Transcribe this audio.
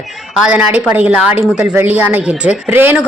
அதன் அடிப்படையில் ஆடி முதல் வெள்ளியான இன்று ரேணுகா.